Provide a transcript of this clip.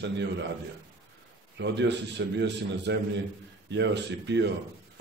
Nije uradio. Rodio si se, bio si na zemlji, jeo si, pio.